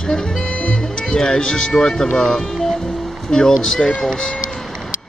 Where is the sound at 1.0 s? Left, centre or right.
Left.